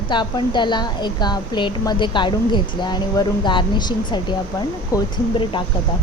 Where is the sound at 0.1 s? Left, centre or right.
Centre.